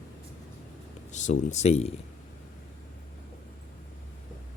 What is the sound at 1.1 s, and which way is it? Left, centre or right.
Speech, left.